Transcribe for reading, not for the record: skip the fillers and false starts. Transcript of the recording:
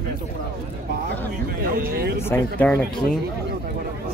Essa interna aqui, hein?